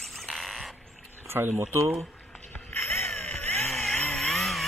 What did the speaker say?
Try the motor.